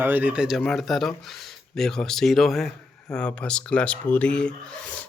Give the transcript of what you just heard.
આવી રીતે જમાડતા રહો. દેખો, શીરો હે, ફર્સ્ટ ક્લાસ પૂરી.